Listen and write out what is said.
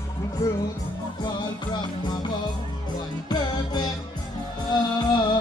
Fruit fall from above, one perfect love.